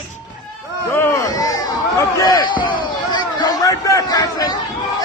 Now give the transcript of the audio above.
Good. Again. Go right back, Patrick.